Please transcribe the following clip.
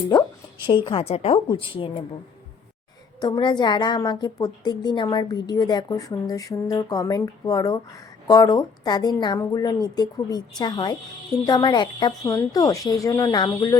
সেই খাঁচাটাও গুছিয়ে নেব। তোমরা যারা আমাকে প্রত্যেক দিন আমার ভিডিও দেখো, সুন্দর সুন্দর কমেন্ট করো, তাদের নামগুলো নিতে খুব ইচ্ছা হয়, কিন্তু আমার একটা ফোন তো, সেই জন্য নামগুলো।